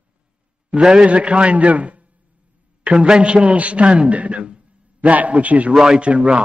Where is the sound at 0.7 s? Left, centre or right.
Centre; by 2.1 s right.